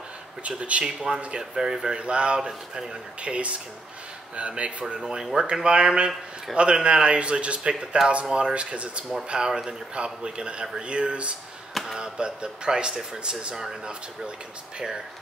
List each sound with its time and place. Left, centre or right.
0.4 s speech: right
1.0 s speech: centre
2.0 s speech: right
3.2 s speech: right
5.0 s speech: centre